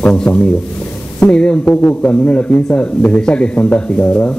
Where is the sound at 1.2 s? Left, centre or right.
Centre.